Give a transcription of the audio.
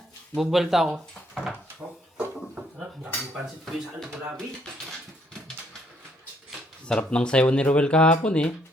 Bubalta ako. Sarap, daming pansit ko sa grabe. Sarap ng sayaw ni Ruel kahapon eh.